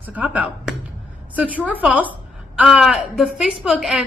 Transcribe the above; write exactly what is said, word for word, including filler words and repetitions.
It's a cop out. So true or false, uh, the Facebook and